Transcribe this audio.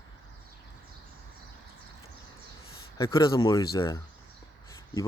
그래서 뭐 이제.